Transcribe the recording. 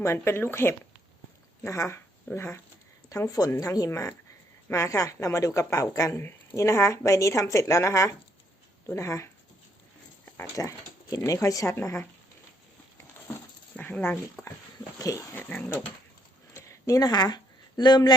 เหมือนเป็นลูกเห็บ นะคะดูนะคะ ทั้งฝนทั้งหิมะ มาค่ะ เรามาดูกระเป๋ากัน นี่นะคะ ใบนี้ทำเสร็จแล้วนะคะ ดูนะคะ อาจจะเห็นไม่ค่อยชัดนะคะ มาข้างล่างดีกว่า โอเคนั่งลง นี่นะคะ เริ่มแร